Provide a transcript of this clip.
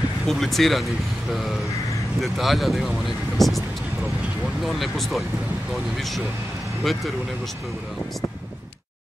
Publiciranih detalja da imamo nekakav sistemski problem. On ne postoji trenutno, on je više u eteru nego što je u realnosti.